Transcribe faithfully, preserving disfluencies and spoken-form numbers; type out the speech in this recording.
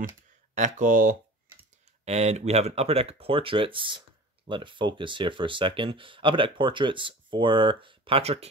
Eckel, and we have an Upper Deck Portraits. Let it focus here for a second. Upper Deck Portraits for Patrick